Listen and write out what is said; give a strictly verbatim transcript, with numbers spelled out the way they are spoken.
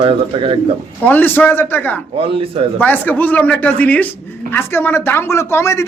ছয় হাজার টাকা একদম। অনলি ছয় হাজার টাকা। অনলি ছয় হাজার। ভাই, আজকে বুঝলাম না একটা জিনিস, আজকে মানে দামগুলো কমে দিতে।